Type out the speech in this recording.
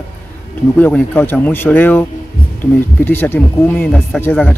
Tumekuja kwenye kikao cha mwisho leo, tumepitisha timu 10 na zitacheza.